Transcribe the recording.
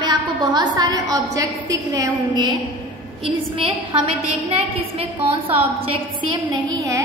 आपको बहुत सारे ऑब्जेक्ट दिख रहे होंगे, इसमें हमें देखना है कि इसमें कौन सा ऑब्जेक्ट सेम नहीं है।